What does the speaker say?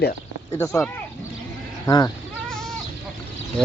এটা স্যার। হ্যাঁ।